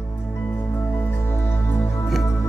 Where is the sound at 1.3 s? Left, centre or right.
Left.